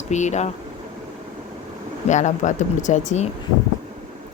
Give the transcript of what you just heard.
ஸ்பீடாக வேலை பார்த்து முடிச்சாச்சு.